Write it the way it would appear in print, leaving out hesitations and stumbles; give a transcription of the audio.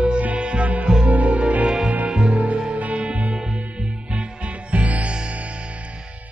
(no speech)